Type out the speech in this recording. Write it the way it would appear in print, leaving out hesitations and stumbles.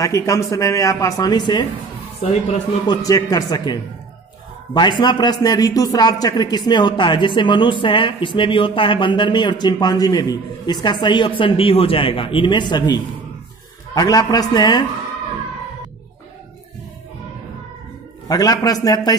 ताकि कम समय में आप आसानी से सभी प्रश्नों को चेक कर सकें। 22वां प्रश्न है, ऋतुस्राव चक्र किसमें होता है? जैसे मनुष्य है इसमें भी होता है, बंदर में और चिंपांजी में भी। इसका सही ऑप्शन डी हो जाएगा, इनमें सभी। अगला प्रश्न है 23।